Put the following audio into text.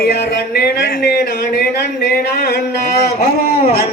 நன்னே நன்னே நானே நன்னே நான்னா. ஆமா.